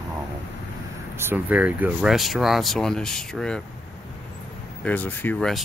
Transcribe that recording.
Home. Some very good restaurants on this strip. There's a few restaurants.